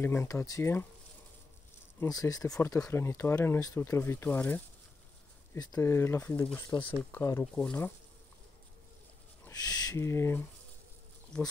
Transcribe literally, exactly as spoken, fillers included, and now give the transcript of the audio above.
Alimentație, însă este foarte hrănitoare, nu este otrăvitoare, este la fel de gustoasă ca rucola și vă